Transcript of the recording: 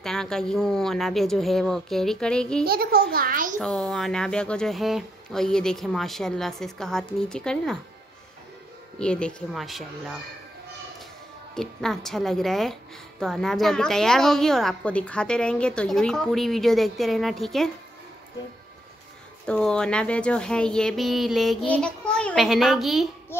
तरह का यूँ अनाबिया जो है वो कैरी करेगी। ये देखो गाइस। तो अनाबिया को जो है, और ये देखें माशाल्लाह से इसका हाथ नीचे करे ना, ये देखें माशाल्लाह कितना अच्छा लग रहा है। तो अनाबिया अभी तैयार होगी और आपको दिखाते रहेंगे, तो यूँ ही पूरी वीडियो देखते रहना, ठीक है। तो अनाबिया जो है ये भी लेगी, पहनेगी।